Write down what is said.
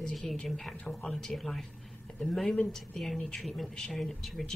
There's a huge impact on quality of life. At the moment, the only treatment shown to reduce